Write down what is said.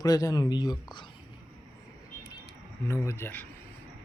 આપણે છે ને બીજું એક 9000.